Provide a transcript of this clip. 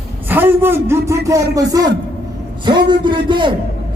삶을 유택케 하는 것은 서민들에게.